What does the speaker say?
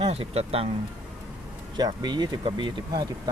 50 สตางค์จาก B20 กับ B15 13